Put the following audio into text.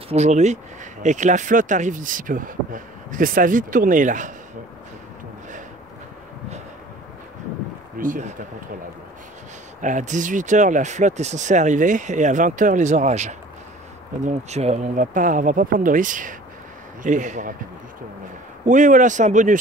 Pour aujourd'hui et que la flotte arrive d'ici peu. Parce que ça a vite tourné là. Ouais, ça vite tourné. Lui aussi, elle est incontrôlable. À 18h, la flotte est censée arriver et à 20h, les orages. Donc on va pas prendre de risques. Juste la voie rapide, juste la voie. Oui, voilà, c'est un bonus.